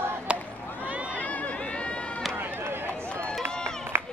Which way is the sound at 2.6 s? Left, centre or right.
Right.